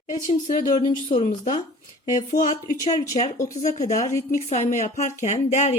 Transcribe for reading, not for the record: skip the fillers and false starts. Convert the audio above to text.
Evet, şimdi sıra dördüncü sorumuzda. Fuat üçer üçer 30'a kadar ritmik sayma yaparken Derya